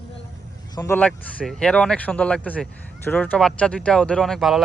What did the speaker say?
সুন্দর লাগতেছে, এরও অনেক সুন্দর লাগতেছে। ছোট ছোট বাচ্চা দুইটা, ওদেরও অনেক ভালো।